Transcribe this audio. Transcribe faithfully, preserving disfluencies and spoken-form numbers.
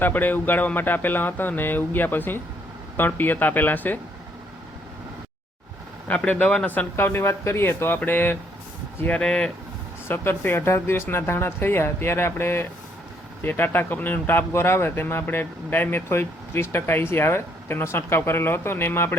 આપણે ઉગાડવા માટે આપેલા હતા અને ઉગ્યા પછી ત્રણ પિયત આપેલા છે. આપણે દવાના છંટકાવની વાત કરીએ તો આપણે જ્યારે સત્તરથી અઢાર દિવસના ધાણા થયા ત્યારે આપણે જે ટાટા કંપનીનું ટાપગોર આવે તેમાં આપણે ડાયમેથોઇટ ત્રીસ ટકા ઈસી આવે તેનો છંટકાવ કરેલો હતો અને એમાં આપણે.